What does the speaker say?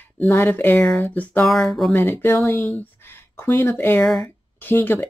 Knight of Air, the Star, romantic feelings, Queen of Air, King of